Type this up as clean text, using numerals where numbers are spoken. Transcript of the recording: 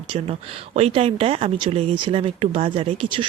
জন্য। ওই টাইমটায় আমি চলে গেছিলাম একটু বাজারে কিছু।